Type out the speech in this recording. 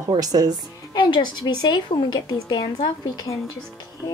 Horses. And just to be safe, when we get these bands off, we can just